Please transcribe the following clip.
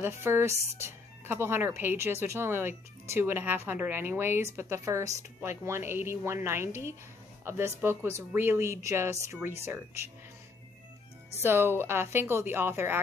The first couple hundred pages, which is only like 250 anyways, but the first like 180, 190 of this book was really just research. So Finkel, the author,